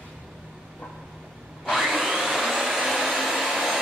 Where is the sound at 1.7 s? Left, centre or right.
Centre.